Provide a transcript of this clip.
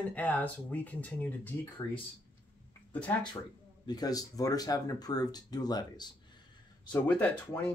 As we continue to decrease the tax rate because voters haven't approved new levies. So with that 20